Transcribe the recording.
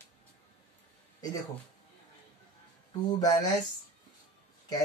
ये देखो, to balance.